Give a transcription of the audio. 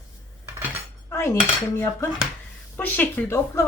Aynı işlemi yapın. Bu şekilde oklava.